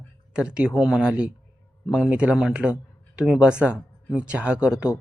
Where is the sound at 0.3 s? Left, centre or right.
Centre.